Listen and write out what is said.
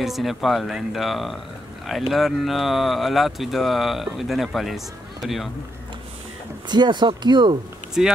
Years in Nepal, and I learn a lot with the Nepalese. Chia सकियो। Chia.